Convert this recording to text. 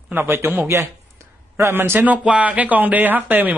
Đọc về chuẩn 1 giây. Rồi mình sẽ nốt qua cái con DHT11.